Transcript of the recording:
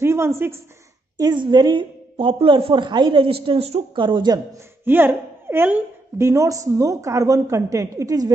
316 is very popular for high resistance to corrosion. Here L denotes low carbon content. It is